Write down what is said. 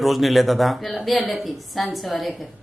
રોજની લેતા હતા? પેલા બે લેતી, સાંજ સવારે એક.